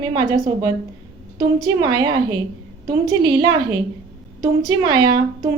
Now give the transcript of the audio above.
माझ्यासोबत. तुमची माया आहे, तुमची लीला आहे, तुमची माया.